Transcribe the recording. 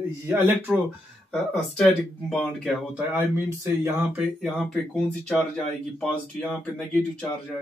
Electro static bond क्या होता है? I mean से यहाँ पे कौन सी चार्ज आएगी? पॉजिटिव, यहाँ पे नेगेटिव चार्ज।